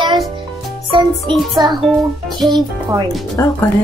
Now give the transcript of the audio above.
Since it's a whole cave party.